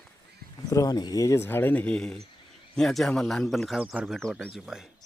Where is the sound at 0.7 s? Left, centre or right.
Left.